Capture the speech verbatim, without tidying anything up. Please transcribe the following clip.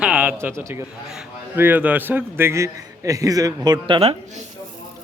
আচ্ছা আচ্ছা, ঠিক আছে। প্রিয় দর্শক, দেখি এই যে ভুট্টা না।